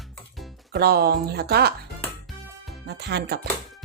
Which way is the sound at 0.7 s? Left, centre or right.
Right.